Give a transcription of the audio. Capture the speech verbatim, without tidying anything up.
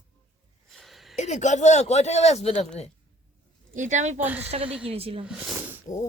এটা কত কয় টাকা বেচবেন আপনি? এটা আমি পঞ্চাশ টাকা দিয়ে কিনেছিলাম। ও।